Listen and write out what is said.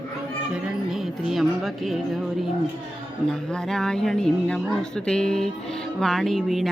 శరణ్యే త్ర్యంబకే గౌరీం నారాయణీం నమోస్తుతే. వాణి వీణ.